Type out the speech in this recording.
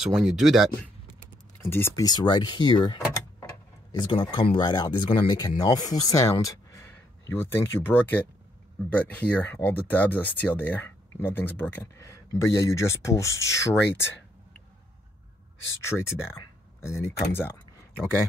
So when you do that, this piece right here is gonna come right out. It's gonna make an awful sound. You will think you broke it, but here, all the tabs are still there. Nothing's broken. But yeah, you just pull straight down, and then it comes out. Okay.